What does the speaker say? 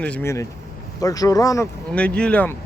Не змінить. Так що ранок, неділя.